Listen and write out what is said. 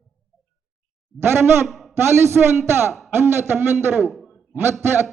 ಧರ್ಮ ಪಾಲಿಸುವಂತ ಅಣ್ಣ ತಮ್ಮಂದರು ಮತ್ತೆ.